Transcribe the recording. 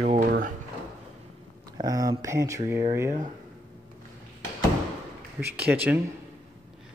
Your pantry area. Here's your kitchen.